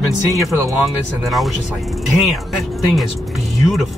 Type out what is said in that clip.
Been seeing it for the longest, and then I was just like, damn, that thing is beautiful.